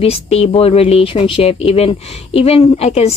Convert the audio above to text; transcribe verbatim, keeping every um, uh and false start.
Stable relationship. Even, even I can.